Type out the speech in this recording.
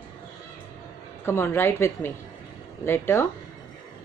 Come on, write with me. Letter.